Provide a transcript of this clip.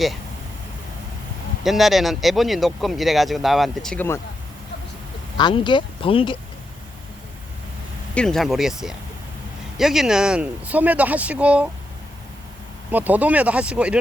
옛날에는 에보니 녹금 이래가지고 나왔는데 지금은 안개? 번개? 이름 잘 모르겠어요. 여기는 소매도 하시고 뭐 도도매도 하시고 이런.